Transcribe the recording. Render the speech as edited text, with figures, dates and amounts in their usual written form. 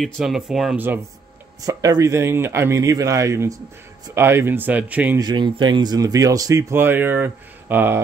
It's on the forums of everything. I mean, even I even said changing things in the VLC player,